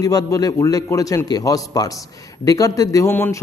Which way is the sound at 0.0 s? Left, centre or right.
Centre.